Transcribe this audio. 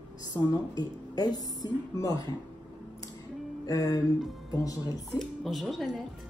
Son nom est Elsie Morin. Bonjour Elsie. Bonjour Jeannette.